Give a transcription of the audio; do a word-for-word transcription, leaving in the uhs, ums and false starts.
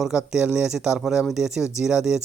তেল নিয়েছি, তারপরে আমি দিয়েছি জিরা দিয়েছি।